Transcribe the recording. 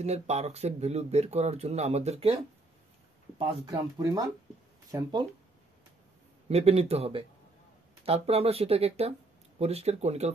Peroxide value বের করার জন্য আমাদেরকে 5 গ্রাম পরিমাণ স্যাম্পল মেপে নিতে হবে। তারপর আমরা সেটাকে একটা পরিষ্কার কনিক্যাল